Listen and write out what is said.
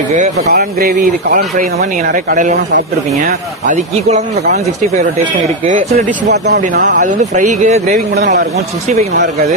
இருக்கு. இப்போ காளான் கிரேவி, இது காளான் ஃப்ரை, இந்த மாதிரி நீங்க நிறைய கடையிலலாம் சாப்பிட்டுருப்பீங்க. அதுக்கு ஈக்குவலாக இந்த காளான் 65 டேஸ்ட்டும் இருக்கு. சில டிஷ் பார்த்தோம் அப்படின்னா அது வந்து ஃப்ரைக்கு கிரேவிக்கு மட்டும் தான் நல்லா இருக்கும், 65 நல்லா இருக்காது.